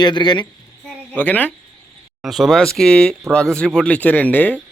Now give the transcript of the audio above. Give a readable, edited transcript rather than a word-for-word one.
చేద్దరు కానీ, ఓకేనా? మన సుభాష్కి ప్రోగ్రెస్ రిపోర్ట్లు ఇచ్చారండి.